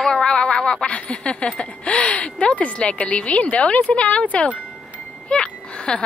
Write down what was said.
Dat is lekker, liefie. Een donut in de auto. Ja.